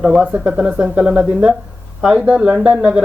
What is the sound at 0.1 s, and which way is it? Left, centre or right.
Speech, centre.